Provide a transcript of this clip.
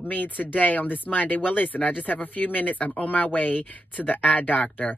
Me today on this Monday. Well, listen, I just have a few minutes. I'm on my way to the eye doctor.